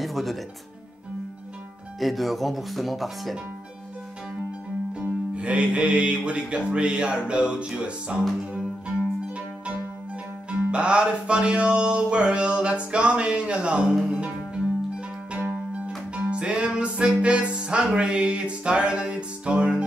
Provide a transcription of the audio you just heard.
Livre de dette et de remboursement partiel. Hey, hey, Woody Guthrie, I wrote you a song about a funny old world that's coming along. Seems sick, it's hungry, it's tired and it's torn.